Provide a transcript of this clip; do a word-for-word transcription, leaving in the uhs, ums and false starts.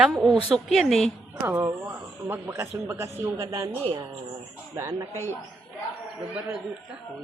Usok yan eh. Oo, magbakasyon-bakasyon ka dani ah. Daan na kay lubarag ka.